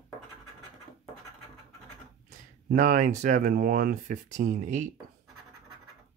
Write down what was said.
9, 7, 1, 15, 8.